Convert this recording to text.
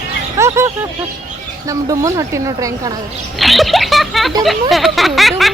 ನಮ್ಮ ಡುಮ್ಮನ್ ಹೊಟ್ಟಿ ನೋಡ್ರಿ ಹೆಂಗ್ ಕಾಣೋದು. ಡುಮ್ಮು.